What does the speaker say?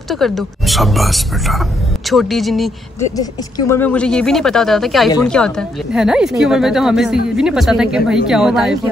तो कर दो। शाबाश बेटा। छोटी जिन्नी, इसकी उम्र में मुझे ये भी नहीं पता होता था कि आईफोन क्या होता है, है ना। इसकी उम्र में तो हमें तो ये भी नहीं पता था कि भाई क्या होता है।